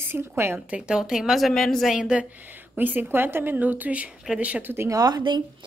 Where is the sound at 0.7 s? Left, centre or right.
Centre.